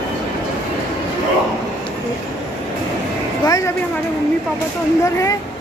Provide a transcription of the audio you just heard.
Guys अभी हमारे mummy papa तो अंदर है।